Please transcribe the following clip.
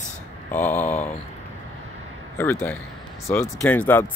Everything. So it's the King's Doctor.